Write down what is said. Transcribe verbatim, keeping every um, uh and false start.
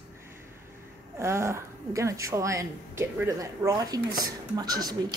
Uh, we're going to try and get rid of that writing as much as we